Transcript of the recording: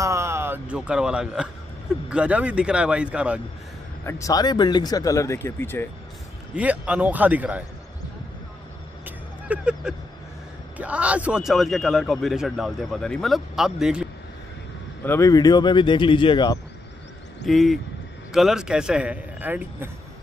Joker वाला गजब ही दिख रहा है भाई इसका रंग। एंड सारे बिल्डिंग्स का कलर देखिए पीछे, ये अनोखा दिख रहा है। क्या सोच समझ के कलर कॉम्बिनेशन डालते हैं पता नहीं। मतलब आप देख लीजिए, और अभी वीडियो में भी देख लीजिएगा आप कि कलर्स कैसे हैं। एंड।